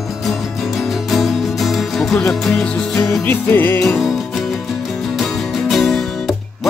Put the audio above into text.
Pour que je puisse subiffer.